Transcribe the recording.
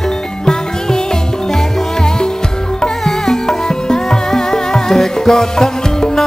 Nanging dereng pegatan. Tega tenan.